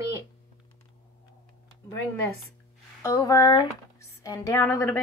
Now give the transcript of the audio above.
Let me bring this over and down a little bit.